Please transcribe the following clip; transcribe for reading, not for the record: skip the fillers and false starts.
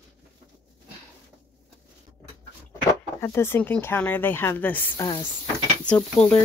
At the sink and counter, they have this soap holder.